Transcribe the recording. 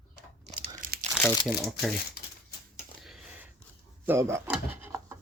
Całkiem ok. Dobra.